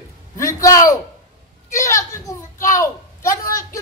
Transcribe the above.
Vikao kila siku vikao, yaani wewe.